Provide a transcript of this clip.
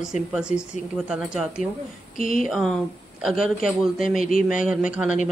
Simple सी thing बताना चाहती हूँ कि अगर क्या बोलते हैं मेरी, मैं घर में खाना नहीं।